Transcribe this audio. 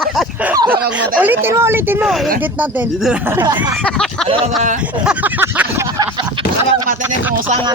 Ulitin mo, ulitin mo. Edit natin. Ano nga? Ano matay na kung usangan.